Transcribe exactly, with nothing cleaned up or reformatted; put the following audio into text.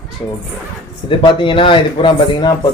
சரி, ஓகே. இது பார்த்தீங்கன்னா இது பூரா பார்த்தீங்கன்னா.